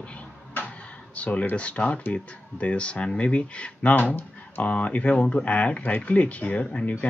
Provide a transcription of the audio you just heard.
So let us start with this, and maybe now if I want to add, right click here and you can